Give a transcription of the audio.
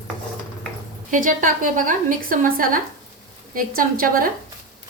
ह्याच्यात टाकूया बघा मिक्स मसाला एक चमचा बरं.